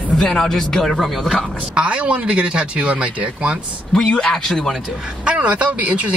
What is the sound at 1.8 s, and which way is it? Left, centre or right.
Speech, right.